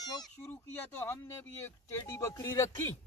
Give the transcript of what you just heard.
शौक शुरू किया तो हमने भी एक टेडी बकरी रखी।